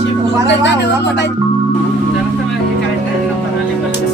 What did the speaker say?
त्यांचा.